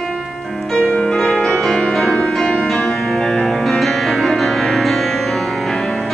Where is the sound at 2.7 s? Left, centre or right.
Centre.